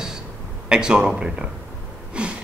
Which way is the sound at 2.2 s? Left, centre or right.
Centre.